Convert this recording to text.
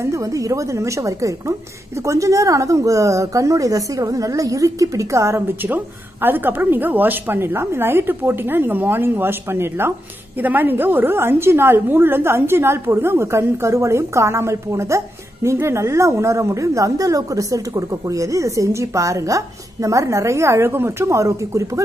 வந்து 20 நிமிஷம் வரைக்கும் இருக்கணும். இது கொஞ்ச நேரம் ஆனதும் உங்க கண்ணுடைய தசைகள் வந்து நல்லா இறுக்கி பிடிக்க ஆரம்பிச்சிடும். அதுக்கப்புறம் நீங்க வாஷ் பண்ணிடலாம். நைட்டு போட்டீங்கன்னா நீங்க மார்னிங் வாஷ் பண்ணிடலாம். இதை மாதிரி நீங்க ஒரு 5 நாள், 3ல இருந்து 5 நாள் போடுங்க. உங்க கண் கருவளையம் காணாமல் போனதை நீங்களே நல்லா உணர முடியும். இது அந்த அளவுக்கு ரிசல்ட் கொடுக்கக்கூடியது. இதை செஞ்சு பாருங்க. இந்த மாதிரி நிறைய அழகு மற்றும் ஆரோக்கிய குறிப்புகள்.